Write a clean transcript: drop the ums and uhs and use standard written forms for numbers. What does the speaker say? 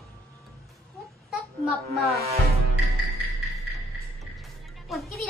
Quất tất mập mờ. Ui, cái gì?